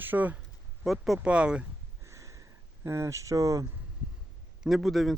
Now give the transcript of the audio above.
Що от попали, що не буде він.